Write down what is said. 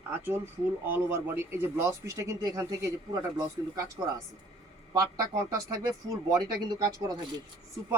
আঁচল ফুল all over body. এই যে ব্লাউজ পিসটা কিন্তু এখান থেকে এই যে পুরোটা ব্লাউজ কিন্তু কাজ করা আছে, পাটটা কন্ট্রাস্ট থাকবে, ফুল বডিটা কিন্তু কাজ করা থাকবে। সুপার।